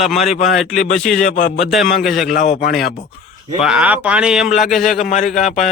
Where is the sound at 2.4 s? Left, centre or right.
Left.